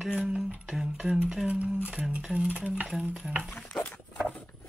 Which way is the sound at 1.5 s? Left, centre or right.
Right.